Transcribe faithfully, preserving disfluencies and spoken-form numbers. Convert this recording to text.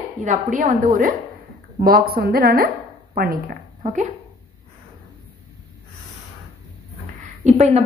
இது அப்படியே வந்து ஒரு பாக்ஸ் வந்து நான் பண்ணிக்கிறேன். ஓகே, இப்போ இந்த